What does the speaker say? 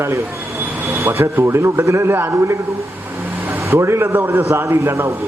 പക്ഷെ തൊഴിലുണ്ടെങ്കിലല്ലേ ആനുകൂല്യം കിട്ടുള്ളൂ. തൊഴിലെന്ന് പറഞ്ഞ സാധനം ഇല്ലാണ്ടാവും.